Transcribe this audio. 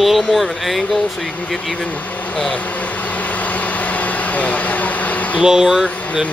A little more of an angle so you can get even lower than